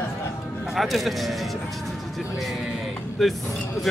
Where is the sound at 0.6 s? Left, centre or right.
Centre.